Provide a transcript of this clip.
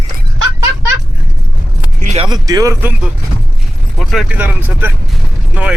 ಇಲ್ಲಿ ಯಾವ್ದೋ ದೇವ್ರದ್ದೊಂದು ಫೋಟೋ ಇಟ್ಟಿದ್ದಾರೆ ಅನ್ಸುತ್ತೆ. ನೋ.